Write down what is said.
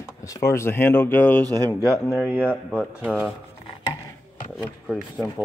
As far as the handle goes, I haven't gotten there yet, but it looks pretty simple.